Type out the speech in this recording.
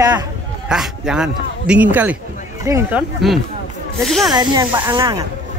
Ah, jangan. Dingin kali. Dingin kan? Jadi mana ini yang hangat?